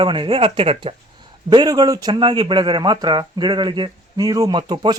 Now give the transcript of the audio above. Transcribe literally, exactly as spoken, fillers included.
ಬೆಳವಣಿಗೆಗೆ ಅತ್ಯಗತ್ಯ. ಬೇರುಗಳು ಚೆನ್ನಾಗಿ ಬೆಳೆದರೆ ಮಾತ್ರ ಗಿಡಗಳಿಗೆ ನೀರು ಮತ್ತು ಪೋಷಕ.